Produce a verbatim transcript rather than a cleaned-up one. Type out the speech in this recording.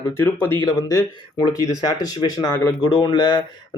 திருப்பதியில் வந்து உங்களுக்கு இது சாட்டிஸ்ஃபேக்ஷன் ஆகலை, குடோனில்.